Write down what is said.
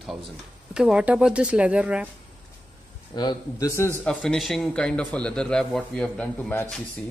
Okay, what about this leather wrap? This is a finishing kind of a leather wrap what we have done to match the seat.